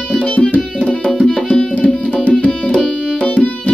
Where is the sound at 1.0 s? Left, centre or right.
Centre.